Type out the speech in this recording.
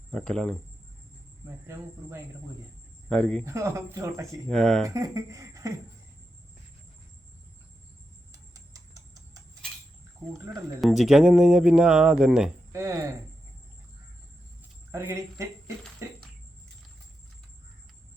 മക്കളാണ്. മറ്റേ മൂപ്പർ ഭയങ്കര പേടിയാ. ആർക്ക്? ചോട്ടക്ക്. ആ. കൂട്ടിലിടല്ലേ. ഇഞ്ചിക്കാൻ ചെന്ന് കഴിഞ്ഞാൽ പിന്നെ ആ അതന്നെ. ഏ. അരികരി.